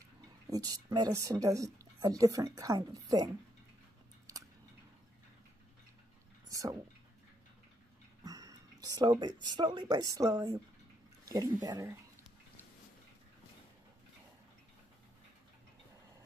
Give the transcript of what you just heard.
Each medicine does a different kind of thing. So slowly, slowly by slowly, getting better.